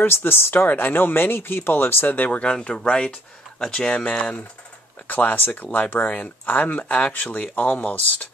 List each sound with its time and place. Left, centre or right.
0.0 s speech: left
2.4 s speech: centre
5.0 s speech: left